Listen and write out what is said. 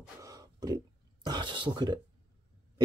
But it, oh, just look at it.